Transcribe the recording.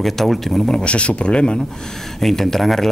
Está último, ¿no? Bueno, pues es su problema, ¿no? E intentarán arreglar.